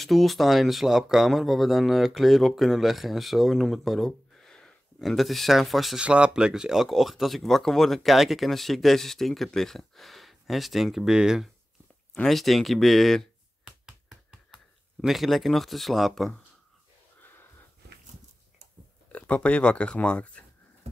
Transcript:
Stoel staan in de slaapkamer, waar we dan kleren op kunnen leggen en zo, noem het maar op. En dat is zijn vaste slaapplek. Dus elke ochtend als ik wakker word, dan kijk ik en dan zie ik deze stinkert liggen. Hé, stinkerbeer. Hé, stinkybeer. Lig je lekker nog te slapen? Papa je wakker gemaakt.